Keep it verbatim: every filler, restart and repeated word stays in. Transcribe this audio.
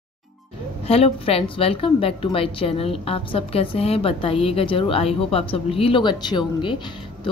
Hello friends, welcome back to my channel. आप सब कैसे हैं बताइएगा ज़रूर। I hope आप सब ही लोग अच्छे होंगे। तो।